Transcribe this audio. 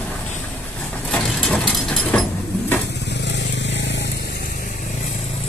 (no speech)